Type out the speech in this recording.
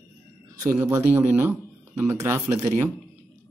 So இங்கே பார்த்தீங்க அப்படின்னா நம்ம கிராஃபில் தெரியும்.